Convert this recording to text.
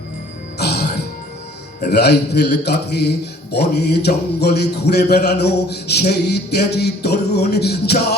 আর rifle কাঁধে বনে জঙ্গলে ঘুরে বেড়ানো সেই তেজি তরুণ যা।